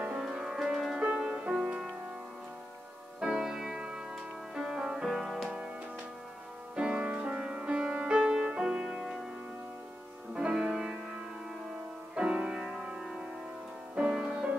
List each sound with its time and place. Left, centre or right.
0.2 s music: centre
0.9 s music: centre
3.2 s music: centre
6.7 s music: centre
10.3 s music: centre
12.2 s music: centre
13.9 s music: centre